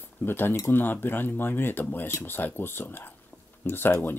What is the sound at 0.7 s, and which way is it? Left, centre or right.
Speech, left.